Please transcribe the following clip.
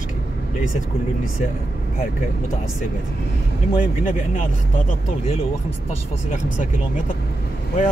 ليست كل النساء بحال متعصبات. المهم قلنا بان هذا الخط هذا الطول ديالو هو 15.5 كيلومتر.